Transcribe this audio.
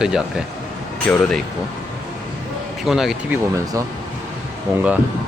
이제 앞에 이렇게 여러 대 있고 피곤하게 TV 보면서 뭔가.